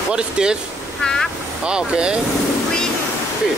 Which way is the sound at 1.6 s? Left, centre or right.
Centre.